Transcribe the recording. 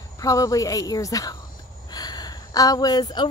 Probably 8 years old. I was over